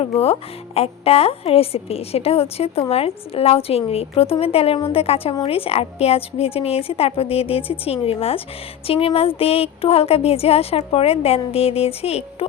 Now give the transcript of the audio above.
করব একটা রেসিপি, সেটা হচ্ছে তোমার লাউ চিংড়ি। প্রথমে তেলের মধ্যে কাঁচামরিচ আর পেঁয়াজ ভেজে নিয়েছি, তারপর দিয়ে দিয়েছি চিংড়ি মাছ। চিংড়ি মাছ দিয়ে একটু হালকা ভেজে আসার পরে দেন দিয়ে দিয়েছি একটু